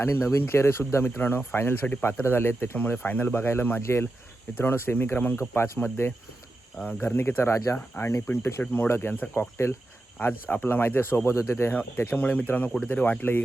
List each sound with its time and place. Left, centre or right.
0.0 s speech: left
2.2 s speech: left
2.7 s speech: left
7.5 s speech: left
10.2 s speech: left
12.1 s speech: left